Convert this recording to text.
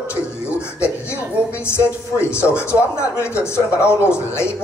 To you that you will be set free. So I'm not really concerned about all those labels.